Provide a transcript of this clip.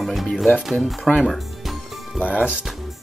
May be left in primer. Last,